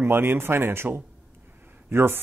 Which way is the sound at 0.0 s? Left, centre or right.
Right.